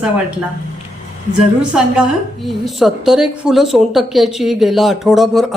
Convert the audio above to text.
वाटला जरूर सांगा हं. ही 70 एक फुलं सोनटक्क्याची गेला आठवडाभर.